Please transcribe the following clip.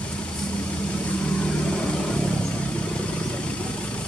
(no speech)